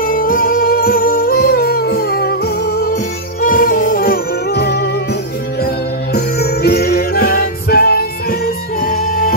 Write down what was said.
In excelsis.